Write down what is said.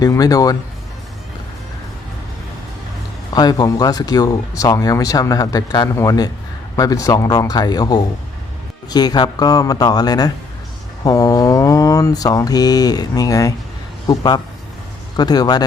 ดึงไม่โดน อ้อยผมก็ skill 2ยังไม่ช่ำนะครับ แต่การโหนเนี่ยไม่เป็น2รองไข่โอ้โห โอเคครับก็มาต่อกันเลยนะ โหน2ทีนี่ไงปุ๊บปั๊บ ก็ถือว่าได้